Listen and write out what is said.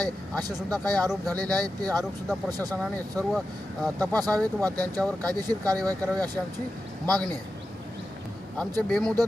असे सुद्धा काही आरोप झालेले आहेत. ते आरोपसुद्धा प्रशासनाने सर्व तपासावेत व त्यांच्यावर कायदेशीर कार्यवाही करावी अशी आमची मागणी आहे. आमचे बेमुदत.